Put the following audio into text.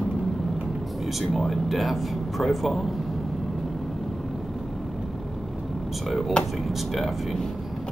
Using my DAF profile. So all things DAF in.